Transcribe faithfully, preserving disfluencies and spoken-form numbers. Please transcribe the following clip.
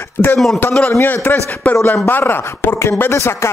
Desmontando la línea de tres, pero la embarra, porque en vez de sacar